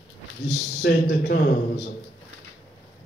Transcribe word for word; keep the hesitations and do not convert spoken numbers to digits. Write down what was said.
dix-sept quinze.